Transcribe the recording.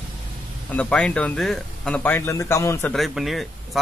அந்த பாயிண்ட் வந்து அந்த பாயிண்ட்லேருந்து காம்பனன்ட்ஸை ட்ரைவ் பண்ணி.